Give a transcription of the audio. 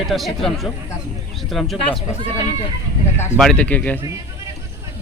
এটা সীতারামচক, সীতারামচক দাসপাড়া। বাড়িতে কে কে আছেন?